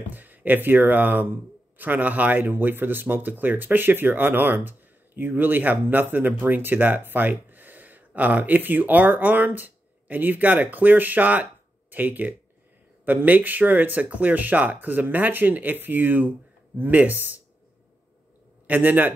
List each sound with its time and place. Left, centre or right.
0.1 s speech: right
18.7 s speech: right